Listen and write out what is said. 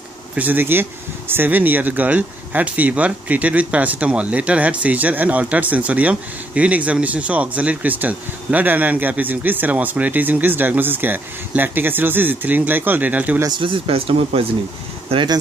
फिर से देखिए, 7-year girl had fever treated with paracetamol, later had seizure and altered sensorium. Urine examination show oxalate crystal, blood anion gap is increased, serum osmolarity is increased. Diagnosis क्या है? Lactic acidosis, ethylene glycol, renal tubular acidosis, paracetamol poisoning. The right